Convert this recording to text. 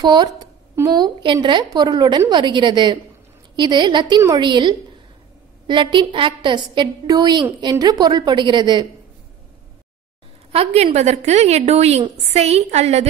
Fourth, move என்ற பொருளுடன் வருகிறது. இது லத்தீன் மொழியில் லட்டின் ஆக்டஸ், எ டூயிங் என்று பொருள்படுகிறது. அக் என்பதற்கு எ டூயிங், செய் அல்லது.